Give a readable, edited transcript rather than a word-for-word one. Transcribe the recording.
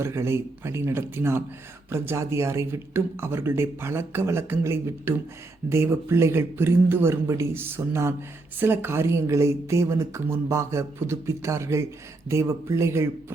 அவர்களை வழி நடத்தினான். புறஜாதியாரை விட்டும் அவர்களுடைய பழக்க வழக்கங்களை விட்டும் தேவ பிள்ளைகள் பிரிந்து வரும்படி சொன்னான். சில காரியங்களை தேவனுக்கு முன்பாக புதுப்பித்தார்கள். தேவ பிள்ளைகள்.